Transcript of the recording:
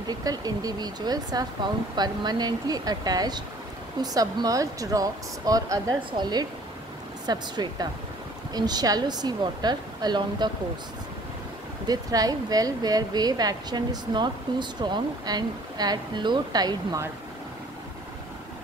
Cylindrical individuals are found permanently attached to submerged rocks or other solid substrata in shallow seawater along the coasts. They thrive well where wave action is not too strong and at low tide mark.